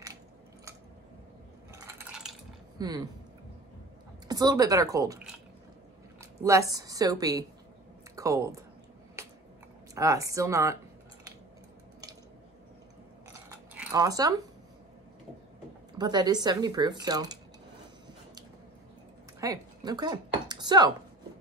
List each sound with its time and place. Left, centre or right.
1.7 s a sound: centre
2.8 s speech: centre
4.3 s speech: centre
6.4 s speech: centre
9.2 s a sound: centre
9.9 s speech: centre
13.5 s zipper: centre
15.9 s speech: centre
19.4 s a sound: centre